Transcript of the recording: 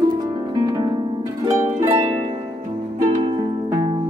(no speech)